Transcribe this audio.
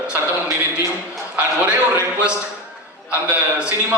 சட்டமும் நீதி team. And ஒரே ஒரு ரெக்வஸ்ட், அந்த சினிமா.